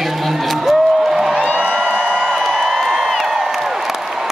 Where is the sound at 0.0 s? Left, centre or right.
Centre; by 2.2 s right.